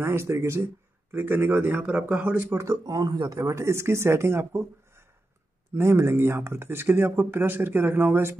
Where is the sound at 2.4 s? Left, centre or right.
Right.